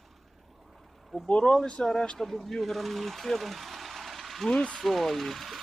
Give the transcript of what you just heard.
Поборолися, а решта доб'ю грамініцидом в сої.